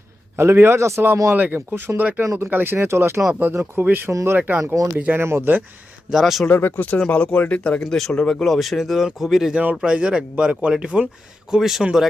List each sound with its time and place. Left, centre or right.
0.3 s speech: right
1.3 s speech: right
1.5 s speech: right
2.0 s speech: right
2.2 s speech: right
2.5 s speech: right
3.8 s speech: right
4.6 s speech: right
5.1 s speech: right
6.1 s speech: centre
6.5 s speech: left
7.1 s speech: centre
9.8 s speech: centre